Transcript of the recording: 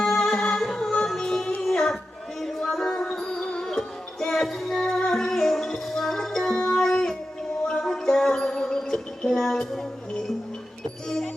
ว่าเมียผิดหวัง เจ็บใน หัวใจ หัวใจ หลังผิด จิต